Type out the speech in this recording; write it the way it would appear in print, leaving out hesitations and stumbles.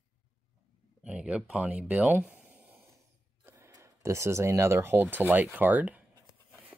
There you go, Pawnee Bill. This is another hold to light card.